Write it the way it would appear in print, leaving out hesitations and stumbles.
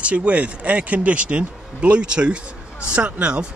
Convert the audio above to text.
With air conditioning, Bluetooth, sat nav.